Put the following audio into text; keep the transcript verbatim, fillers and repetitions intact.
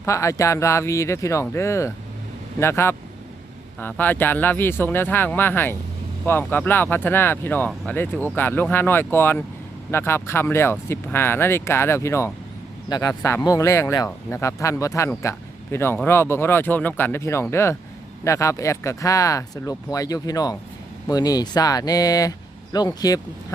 พระอาจารย์ราวีเด้อพี่น้องเด้อ นะครับ อ่าพระอาจารย์ราวีส่งแนวทางมาให้พร้อมกับเล่าวพัฒนาพี่น้องก็ได้ถือโอกาสลงห้าน้อยก่อนนะครับคำแล้วสิบห้านาฬิกาแล้วพี่น้อง นะครับสามโมงแรงแล้วนะครับท่านบ่ท่านกะพี่น้องรอเบิ่งรอชมน้ำกันเด้อพี่น้องเด้อนะครับแอดกะค่าสรุปหวยอยู่พี่น้องมือนี้ซาแน่ลงคลิป